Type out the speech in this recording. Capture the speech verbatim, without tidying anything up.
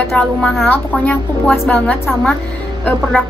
Terlalu mahal, pokoknya aku puas banget sama uh, produk.